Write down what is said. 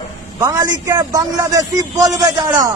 বাঙালিকে বাংলাদেশি বলবে যারা।